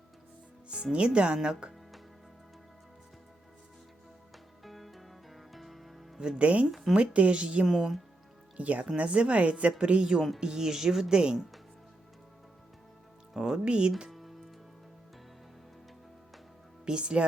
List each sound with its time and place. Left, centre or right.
0.9 s a woman's voice: right
4.6 s music: centre
6.1 s a woman's voice: centre
6.7 s speech: centre
6.9 s a woman's voice: right
7.7 s speech: centre
8.5 s a woman's voice: right
10.2 s speech: centre
10.4 s a woman's voice: centre
13.3 s a woman's voice: centre
14.1 s music: centre
16.8 s speech: centre